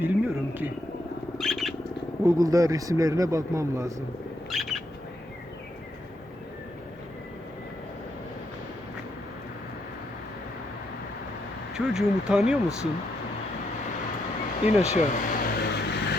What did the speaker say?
Bilmiyorum ki. Google'da resimlerine bakmam lazım. Çocuğum, utanıyor musun? İn aşağı.